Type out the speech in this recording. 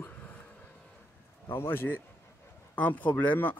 Alors moi j'ai un problème.